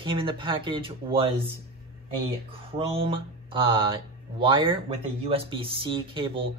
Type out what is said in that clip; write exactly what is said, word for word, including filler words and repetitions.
Came in the package was a chrome uh, wire with a U S B C cable.